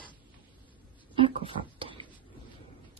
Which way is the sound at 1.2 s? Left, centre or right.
Right.